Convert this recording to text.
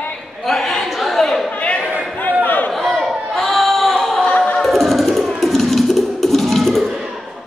Or Andrew! Andrew! Oh!